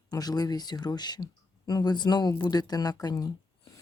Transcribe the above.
Можливість, гроші. Ну, ви знову будете на коні.